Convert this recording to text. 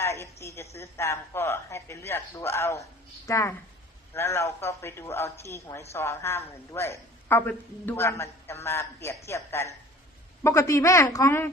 FC จะซื้อตามก็ให้ไปเลือกดูเอา จ้า แล้วเราก็ไปดูเอาที่หวยซอง50,000ด้วย เอาไปดูกัน ว่ามันจะมาเปรียบเทียบกัน ปกติแม่ของ